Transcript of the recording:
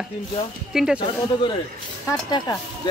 তিনটা চা কত করে? 60 টাকা।